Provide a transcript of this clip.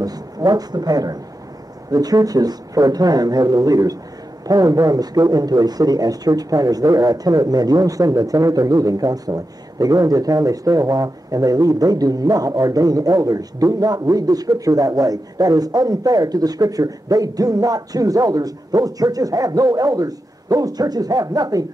What's the pattern? The churches, for a time, have no leaders. Paul and Barnabas go into a city as church planters. They are itinerant men. Do you understand itinerant? They're moving constantly. They go into a town, they stay a while, and they leave. They do not ordain elders. Do not read the Scripture that way. That is unfair to the Scripture. They do not choose elders. Those churches have no elders. Those churches have nothing.